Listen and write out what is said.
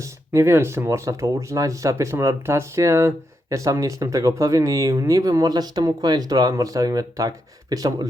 Nie wiem, czy można to uznać za pierwszą adaptację. Ja sam nie jestem tego pewien i niby można się temu kłaniać do, można tak pierwszą.